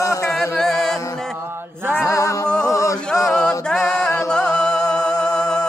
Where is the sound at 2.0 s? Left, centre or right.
Left.